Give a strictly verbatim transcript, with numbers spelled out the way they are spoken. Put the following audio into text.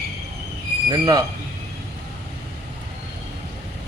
నిన్న.